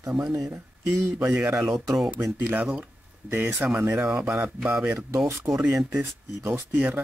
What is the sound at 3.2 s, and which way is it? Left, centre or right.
Speech, right.